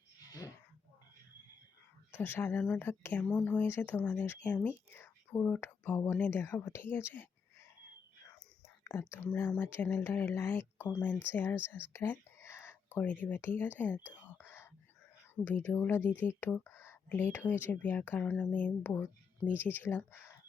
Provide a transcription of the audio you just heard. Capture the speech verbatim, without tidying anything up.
তো সাজানোটা কেমন হয়েছে তোমাদেরকে আমি পুরোটা ভবনে দেখাবো, ঠিক আছে? আর তোমরা আমার চ্যানেলটাকে like, comment, share, subscribe করে দিবে, ঠিক আছে? তো ভিডিওগুলো দিতে একটু লেট হয়েছে বিয়ার কারণ আমি বহুত বিজি ছিলাম।